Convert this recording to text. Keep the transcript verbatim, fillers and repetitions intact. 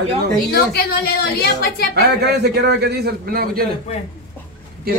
Y no que no le dolía, pues, Chepe. Ay, cállense, quiero ver qué dice el penado que tiene.